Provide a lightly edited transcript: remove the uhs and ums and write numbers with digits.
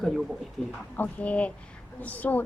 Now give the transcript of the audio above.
กับ u บวก at ครับ โอเค สูตร